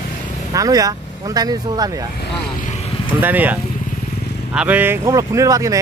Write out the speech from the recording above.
Anu ya, ngenteni Sultan ya. Ngenteni ya. Ape engko mlebune liwat kene.